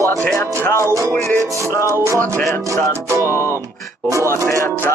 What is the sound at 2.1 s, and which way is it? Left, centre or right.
Music, centre.